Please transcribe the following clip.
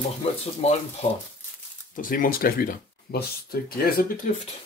Machen wir jetzt mal ein paar. Da sehen wir uns gleich wieder. Was die Gläser betrifft,